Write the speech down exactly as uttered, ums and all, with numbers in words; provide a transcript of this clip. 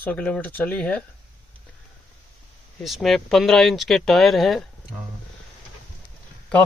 सौ किलोमीटर चली है। इसमें पंद्रह इंच के टायर हैं। हाँ।